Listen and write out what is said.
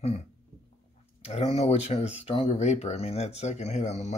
I don't know which is stronger vapor. I mean, that second hit on the